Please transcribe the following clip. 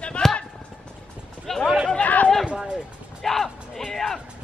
Ja! Ja! Ja!